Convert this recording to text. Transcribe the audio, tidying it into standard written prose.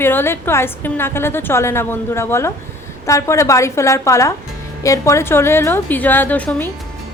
বেরোলে একটু আইসক্রিম না খেলে তো চলে না বন্ধুরা, বলো। তারপরে বাড়ি ফেলার পালা। এরপরে চলে এলো বিজয়া দশমী।